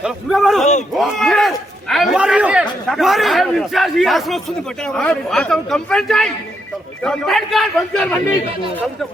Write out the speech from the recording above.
నువ్వెవరు? Who are you? Who are you? వాసన వస్తుంది బట్ట. కంప్లైంట్ చేయి, కంప్లైంట్ చేయి, బంద్ బండి.